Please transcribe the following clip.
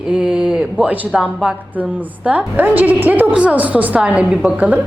Bu açıdan baktığımızda öncelikle 9 Ağustos tarihine bir bakalım.